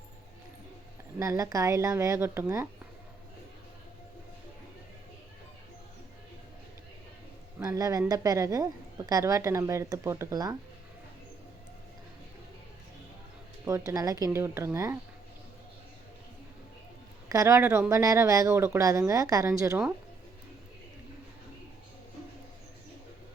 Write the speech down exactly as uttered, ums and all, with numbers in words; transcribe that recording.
நல்லா காயெல்லாம் வேகட்டுங்க. நல்லா வெந்த பிறகு இப்போ கருவாட்டை நம்ம எடுத்து போட்டுக்கலாம். போட்டு நல்லா கிண்டி விட்ருங்க. கருவாடு ரொம்ப நேரம் வேக விடக்கூடாதுங்க, கரைஞ்சிரும்.